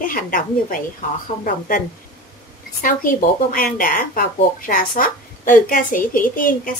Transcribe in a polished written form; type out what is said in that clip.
Cái hành động như vậy họ không đồng tình. Sau khi Bộ Công an đã vào cuộc rà soát từ ca sĩ Thủy Tiên, ca